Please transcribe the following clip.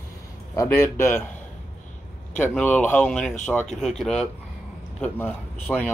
I did cut me a little hole in it so I could hook it up, put my sling